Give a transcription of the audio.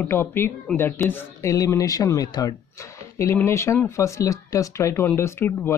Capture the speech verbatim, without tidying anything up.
Topic, that is elimination method. Elimination, first let us try to understand what.